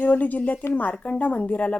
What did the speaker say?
गडचिरोली जिल्ह्यातील मार्कंडा मंदिराला.